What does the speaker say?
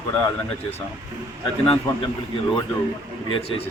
కూడా అదనంగా చేశాం. సత్యనారాయణ స్వామి టెంపుల్కి రోడ్డు క్లియర్ చేసి.